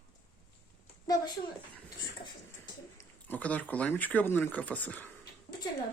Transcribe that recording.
Baba şunu dur, kafasını takayım. O kadar kolay mı çıkıyor bunların kafası? Bir türlü.